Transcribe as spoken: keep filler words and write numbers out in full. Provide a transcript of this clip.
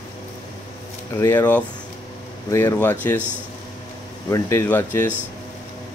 Rare of rare watches, vintage watches.